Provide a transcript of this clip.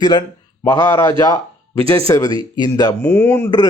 மகாராஜா, விஜய் சேதுபதி இந்த மூன்று